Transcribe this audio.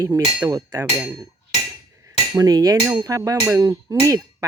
มีดโต้ตาแว่น มื้อนี้ยายนงพามาเบิ่งมีดป